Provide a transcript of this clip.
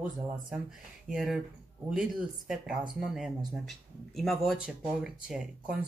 Uzela sam, jer u Lidl sve prazno, nema, znači ima voće, povrće,